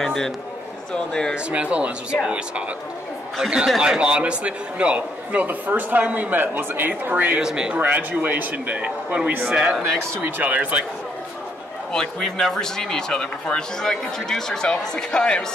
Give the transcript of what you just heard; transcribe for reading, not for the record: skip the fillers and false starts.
Brandon. He's still there. Samantha Lenz was always hot. Like, I've honestly, no, the first time we met was 8th grade graduation day when we sat next to each other. It's like we've never seen each other before. And she's like, introduce herself. It's like, hi, I'm